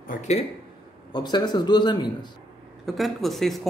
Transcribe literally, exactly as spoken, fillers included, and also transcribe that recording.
Ok? Observe essas duas aminas. Eu quero que vocês